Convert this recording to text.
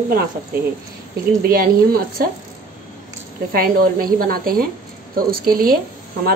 बना सकते हैं, लेकिन बिरयानी हम अक्सर रिफाइंड ऑयल में ही बनाते हैं। तो उसके लिए हमारा।